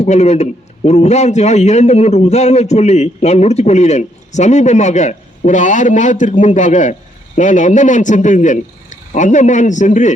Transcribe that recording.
கொள்ள வேண்டும். ஒரு உதாரணத்துக்காக 2-3 உதாரணங்கள் சொல்லி நான் முடித்துக் கொள்கிறேன். சமீபமாக ஒரு 6 மாதத்திற்கு முன்பாக நான் அந்தமான் சென்றிருந்தேன். அந்தமான் சென்று